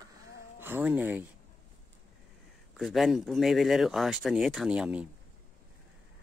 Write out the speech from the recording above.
Ha ne? Kız ben bu meyveleri ağaçta niye tanıyamayayım?